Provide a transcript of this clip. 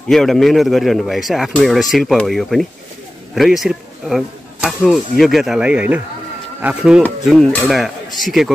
यो एउटा मेहनत गरिरहनु भएको छ, आफ्नो एउटा शिल्प हो यो पनि। र यसरी आफ्नो योग्यतालाई होइन, आफ्नो जुन एउटा सिकेको।